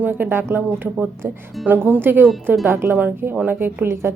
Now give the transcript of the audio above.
মাকে ডাকলাম উঠে পড়তে, মানে ঘুম থেকে উঠতে ডাকলাম আর কি, ওনাকে একটু লিকার।